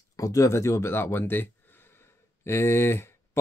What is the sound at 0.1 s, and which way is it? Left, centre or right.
Speech, left.